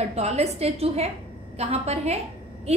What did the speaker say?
Tallest statue है, कहाँ पर है?